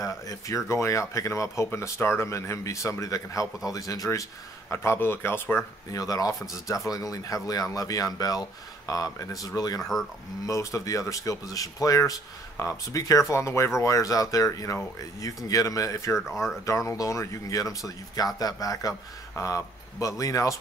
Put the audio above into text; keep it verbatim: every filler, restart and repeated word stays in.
Uh, if you're going out picking him up, hoping to start him and him be somebody that can help with all these injuries, I'd probably look elsewhere. You know, that offense is definitely gonna lean heavily on Le'Veon Bell, um, and this is really gonna hurt most of the other skill position players. Um, so be careful on the waiver wires out there. You know, you can get him if you're a Darnold owner, you can get him so that you've got that backup. Uh, but lean elsewhere.